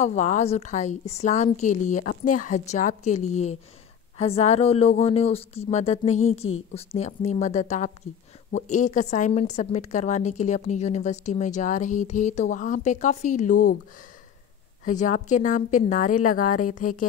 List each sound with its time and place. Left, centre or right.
0.0 s a woman's voice: left
14.9 s a woman's voice: left